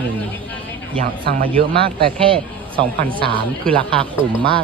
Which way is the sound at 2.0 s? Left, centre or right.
Centre.